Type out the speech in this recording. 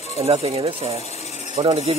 and nothing in this hand. But I'm going to give